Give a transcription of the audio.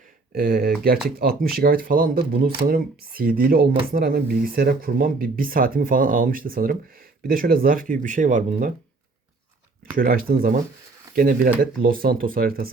Gerçek 60 GB falan da bunu sanırım CD'li olmasına rağmen bilgisayara kurmam bir saatimi falan almıştı sanırım. Bir de şöyle zarf gibi bir şey var bunda. Şöyle açtığın zaman gene bir adet Los Santos haritası.